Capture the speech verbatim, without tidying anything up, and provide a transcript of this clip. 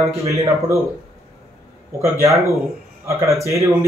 వెళ్ళినప్పుడు ఒక గ్యాంగు అక్కడ చేరి ఉండి.